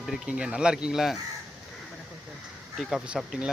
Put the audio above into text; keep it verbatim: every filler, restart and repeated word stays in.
எப்படி இருக்கீங்க? நல்லா இருக்கீங்களா? டீ காஃபி சாப்பிட்டீங்களா?